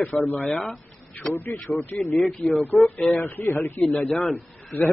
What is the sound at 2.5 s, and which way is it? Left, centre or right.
Speech, left.